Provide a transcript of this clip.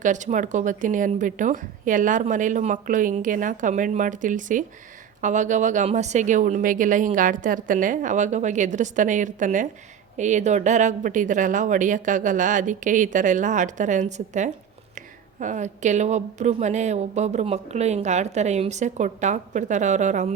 ಖರ್ಚು ಮಾಡ್ಕೊಬತ್ತೀನಿ ಅಂದ್ಬಿಟ್ಟು. ಎಲ್ಲರ ಮನೇಲೂ ಮಕ್ಕಳು ಹಿಂಗೇನಾ ಕಮೆಂಟ್ ಮಾಡಿ ತಿಳಿಸಿ. ಅವಾಗವಾಗ ಅಮಾಸೆಗೆ ಹುಣ್ಮೆಗೆಲ್ಲ ಹಿಂಗೆ ಆಡ್ತಾ ಇರ್ತಾನೆ, ಅವಾಗವಾಗ ಎದುರಿಸ್ತಾನೆ ಇರ್ತಾನೆ. ಈ ದೊಡ್ಡವರಾಗ್ಬಿಟ್ಟಿದ್ರಲ್ಲ, ಹೊಡಿಯೋಕ್ಕಾಗಲ್ಲ, ಅದಕ್ಕೆ ಈ ಥರ ಎಲ್ಲ ಆಡ್ತಾರೆ ಅನಿಸುತ್ತೆ. ಕೆಲವೊಬ್ಬರು ಮನೆ ಒಬ್ಬೊಬ್ಬರು ಮಕ್ಕಳು ಹಿಂಗೆ ಆಡ್ತಾರೆ, ಹಿಂಸೆ ಕೊಟ್ಟಾಕ್ಬಿಡ್ತಾರೆ ಅವ್ರವ್ರ.